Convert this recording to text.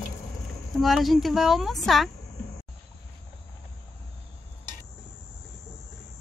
Agora a gente vai almoçar.